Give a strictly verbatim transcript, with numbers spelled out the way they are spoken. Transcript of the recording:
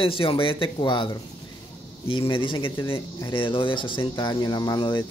Atención, ve este cuadro. Y me dicen que tiene alrededor de sesenta años en la mano de